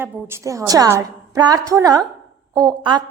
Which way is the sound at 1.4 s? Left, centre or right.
Right.